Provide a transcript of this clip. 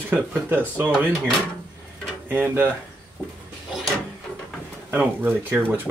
Just going to put that saw in here, and I don't really care which way.